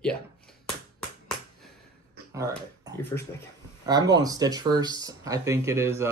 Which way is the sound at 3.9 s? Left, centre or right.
Centre.